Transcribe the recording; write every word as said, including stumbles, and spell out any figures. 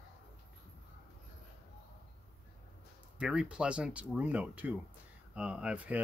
Very pleasant room note too. Uh, I've had.